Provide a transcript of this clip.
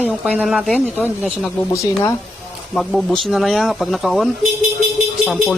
Yung final natin, ito, hindi na siya nagbubusina. Magbubusina na yan kapag naka-on. Sample.